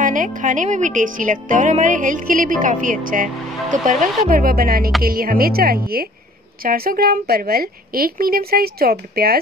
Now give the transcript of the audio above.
है, खाने में भी टेस्टी लगता है और हमारे हेल्थ के लिए भी काफ़ी अच्छा है। तो परवल का भरवा बनाने के लिए हमें चाहिए 400 ग्राम परवल, एक medium size chopped प्याज।